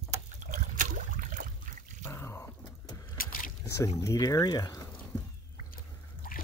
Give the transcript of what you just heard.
Wow. It's a neat area.